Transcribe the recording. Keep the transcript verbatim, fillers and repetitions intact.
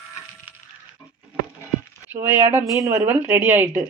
சுவையான மீன் வறுவல் ரெடி ஆயிட்டு.